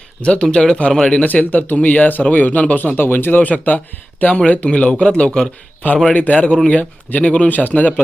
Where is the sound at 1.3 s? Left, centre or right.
Left.